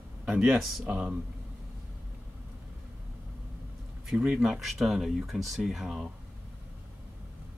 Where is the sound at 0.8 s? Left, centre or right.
Centre.